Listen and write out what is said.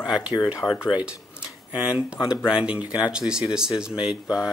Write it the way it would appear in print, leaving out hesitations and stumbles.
Accurate heart rate. And on the branding, you can actually see this is made by